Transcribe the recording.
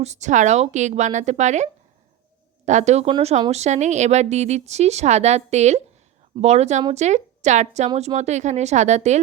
ছাড়াও কেক বানাতে পারেন, তাতেও কোনো সমস্যা নেই। এবার দিয়ে দিচ্ছি সাদা তেল, বড় চামচের 4 চামচ মতো এখানে সাদা তেল।